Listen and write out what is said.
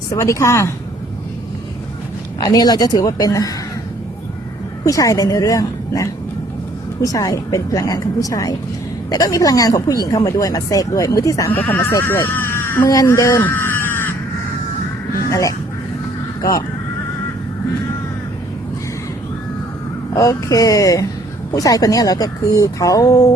สวัสดีค่ะ อันนี้เราจะถือว่าเป็นผู้ชายในเนื้อเรื่องนะ ผู้ชายเป็นพลังงานของผู้ชาย แต่ก็มีพลังงานของผู้หญิงเข้ามาด้วยมาแทรกด้วย มือที่สามก็เข้ามาแทรกด้วย เหมือนเดิมนั่นแหละ ก็ โอเค ผู้ชายคนนี้เราก็คือเขา